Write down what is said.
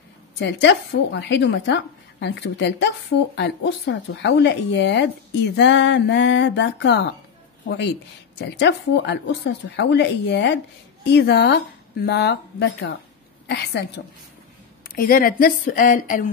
تلتف، غنحيدو متى، غنكتبو تلتف الأسرة حول إياد إذا ما بكى. أعيد، تلتف الأسرة حول إياد إذا ما بكى. أحسنتم. إذا عندنا السؤال.